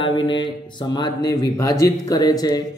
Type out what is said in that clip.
આવીને સમાજને વિભાજિત કરે છે.